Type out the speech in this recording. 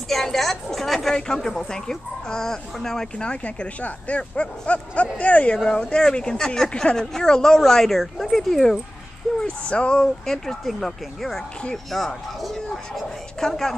Stand up. She said, I'm very comfortable, thank you. But now I can't get a shot. There, up, up, up, there you go. There we can see you're a low rider. Look at you. You are so interesting looking. You're a cute dog. She's kind of gotten.